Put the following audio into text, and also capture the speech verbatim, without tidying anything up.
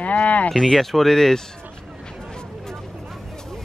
Can you guess what it is?